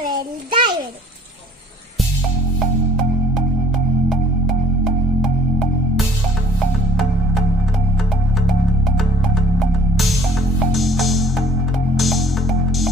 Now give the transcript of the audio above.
വലുതായി വരും.